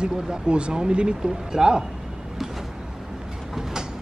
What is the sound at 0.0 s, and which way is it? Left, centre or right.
Speech, right.